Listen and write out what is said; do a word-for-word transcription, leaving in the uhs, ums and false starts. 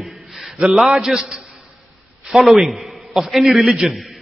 The largest following of any religion.